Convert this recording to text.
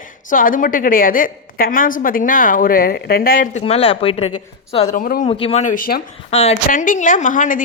So அது மட்டும் கிடையாது, கமெண்ட்ஸும் பார்த்திங்கன்னா ஒரு 2000க்கு மேலே போயிட்டுருக்கு. ஸோ அது ரொம்ப ரொம்ப முக்கியமான விஷயம். ட்ரெண்டிங்கில் மகாநதி.